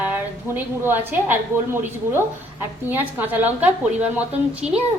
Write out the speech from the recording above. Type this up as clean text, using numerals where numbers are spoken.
আর ধনে গুঁড়ো আছে, আর গোলমরিচ গুঁড়ো, আর পেঁয়াজ, কাঁচা লঙ্কা, পরিমাণ মতন চিনি আর